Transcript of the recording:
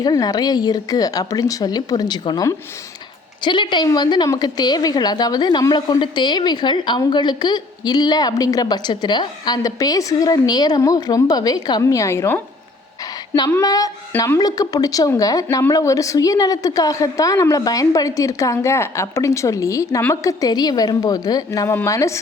நிறைய இருக்குது அப்படின்னு சொல்லி புரிஞ்சுக்கணும். சில டைம் வந்து நமக்கு தேவைகள், அதாவது நம்மளை கொண்டு தேவைகள் அவங்களுக்கு இல்லை அப்படிங்கிற பட்சத்தில் அந்த பேசுகிற நேரமும் ரொம்பவே கம்மியாயிரும். நம்மளுக்கு பிடிச்சவங்க நம்மளை ஒரு சுயநலத்துக்காகத்தான் நம்மளை பயன்படுத்தியிருக்காங்க அப்படின்னு சொல்லி நமக்கு தெரிய வரும்போது நம்ம மனசு.